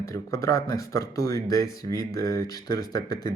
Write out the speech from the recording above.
Квадратних стартують десь від 450.